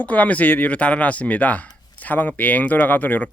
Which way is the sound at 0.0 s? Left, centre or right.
Left.